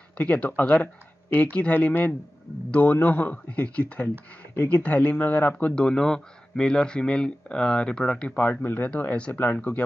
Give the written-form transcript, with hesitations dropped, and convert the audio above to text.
ठीक है, तो अगर एक ही थैली में दोनों एक ही थैली में अगर आपको दोनों मेल और female reproductive part मिल रहे हैं तो ऐसे प्लांट को क्या